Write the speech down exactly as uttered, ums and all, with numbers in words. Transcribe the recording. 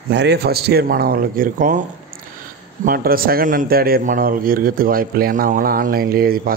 நிறைய first year மாணவர்களுக்கு இருக்கும். மற்ற second and third year மாணவர்களுக்கு இருக்கிறதுக்கு வாய்ப்பு இல்லை. ஏன்னா அவங்களாம் ஆன்லைன்லேயே எழுதி பாஸ்.